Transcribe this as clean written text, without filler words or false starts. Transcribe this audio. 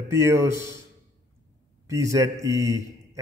The PEOS PZE.